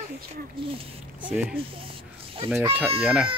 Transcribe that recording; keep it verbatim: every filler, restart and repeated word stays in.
Gì? Tụi này chạy giá nè.